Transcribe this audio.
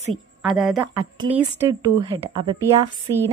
C, அதாவது at least two head. அப்போ P of Cனா